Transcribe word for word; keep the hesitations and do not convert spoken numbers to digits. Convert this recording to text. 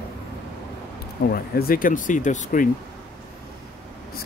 All right, as you can see, the screen is